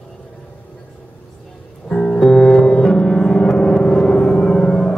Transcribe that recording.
(no speech)